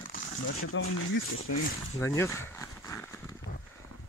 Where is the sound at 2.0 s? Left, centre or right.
Centre.